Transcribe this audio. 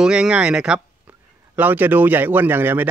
ง่ายๆนะครับ เราจะดูใหญ่อ้วนอย่างเดียวไม่ได้